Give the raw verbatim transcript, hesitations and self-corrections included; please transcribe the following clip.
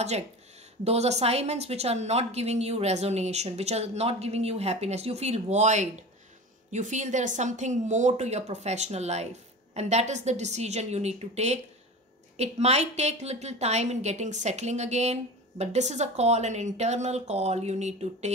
Project, those assignments which are not giving you resonation, which are not giving you happiness. You feel void. You feel there is something more to your professional life. And that is the decision you need to take. It might take little time in getting settling again, but this is a call, an internal call you need to take.